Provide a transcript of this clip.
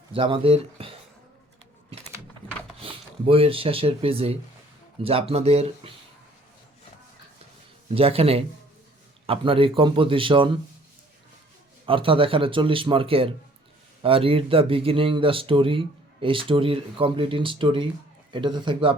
যে আমাদের বইয়ের শেষের পেজে যে আপনাদের যেখানে আপনার এই কম্পোজিশন, অর্থাৎ এখানে 40 মার্কের "Read the beginning the story", এই স্টোরির কমপ্লিটিং স্টোরি, এটাতে থাকবে।